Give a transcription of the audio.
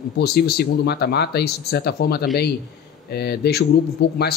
Um possível segundo mata-mata, isso de certa forma também deixa o grupo um pouco mais